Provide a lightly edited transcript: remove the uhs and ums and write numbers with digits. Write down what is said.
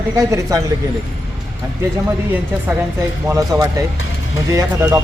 काहीतरी चांगलं केलं आणि त्याच्यामध्ये यांच्या सगळ्यांचा एक मोलाचा वाटा आहे. म्हणजे एखादा डॉक्टर.